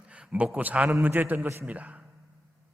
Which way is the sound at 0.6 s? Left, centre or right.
Right.